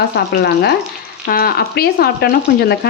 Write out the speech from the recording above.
சாப்பிட்லாங்க. அப்படியே சாப்பிட்டோன்னா கொஞ்சம் இந்த